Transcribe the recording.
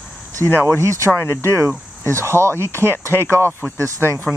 See, now what he's trying to do is haul. He can't take off with this thing from